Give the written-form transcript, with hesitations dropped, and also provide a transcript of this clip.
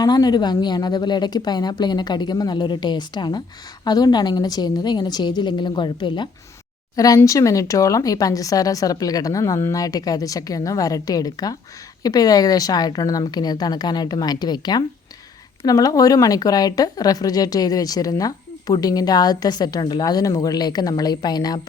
കാണാനൊരു ഭംഗിയാണ്. അതേപോലെ ഇടയ്ക്ക് പൈനാപ്പിൾ ഇങ്ങനെ കടിക്കുമ്പോൾ നല്ലൊരു ടേസ്റ്റാണ്. അതുകൊണ്ടാണ് ഇങ്ങനെ ചെയ്യുന്നത്. ഇങ്ങനെ ചെയ്തില്ലെങ്കിലും കുഴപ്പമില്ല. ഒരു 5 മിനിറ്റോളം ഈ പഞ്ചസാര സിറപ്പിൽ കിടന്ന് നന്നായിട്ട് കൈതച്ചക്കയൊന്ന് വരട്ടിയെടുക്കുക. ഇപ്പോൾ ഇത് ഏകദേശം ആയിട്ടുണ്ട്. നമുക്കിനി അത് തണുക്കാനായിട്ട് മാറ്റി വയ്ക്കാം. നമ്മൾ 1 മണിക്കൂറായിട്ട് റെഫ്രിജറേറ്റ് ചെയ്ത് വെച്ചിരുന്ന പുഡിങ്ങിന്റെ ആദ്യത്തെ സെറ്റ് ഉണ്ടല്ലോ, അതിന് മുകളിലേക്ക് നമ്മൾ ഈ പൈനാപ്പിൾ